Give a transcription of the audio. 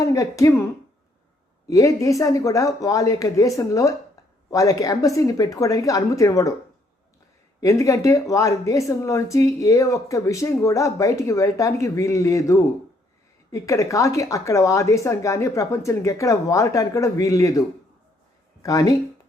Kim ఏ దేశాన్ని కూడా వాళ్ళ యొక్క దేశంలో వాళ్ళ యొక్క ఎంబసీని పెట్టుకోవడానికి అనుమతి ఇవ్వడు. ఎందుకంటే వారి దేశంలోంచి ఏ ఒక్క విషయం కూడా బయటికి వెళ్ళటానికి వీలు లేదు. ఇక్కడ కాకి అక్కడ ఆ దేశానికి కానీ ప్రపంచానికి ఎక్కడ వాడటానికి కూడా వీలు లేదు. కానీ